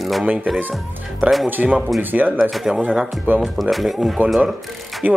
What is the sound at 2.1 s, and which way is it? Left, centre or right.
Speech, right.